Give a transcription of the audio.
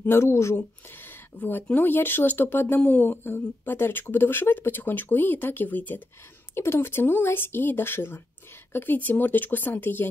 наружу. Вот. Но я решила, что по одному подарочку буду вышивать потихонечку, и так и выйдет. И потом втянулась и дошила. Как видите, мордочку Санты я